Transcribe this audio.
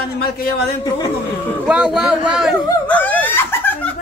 Animal que lleva adentro uno, mira. Guau, guau, guau.